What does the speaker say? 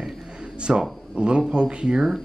So a little poke here.